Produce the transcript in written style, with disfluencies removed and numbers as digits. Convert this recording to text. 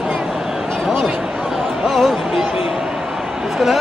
Oh. Uh-oh. What's gonna happen?